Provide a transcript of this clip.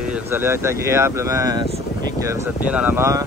Vous allez être agréablement surpris que vous êtes bien dans la mer.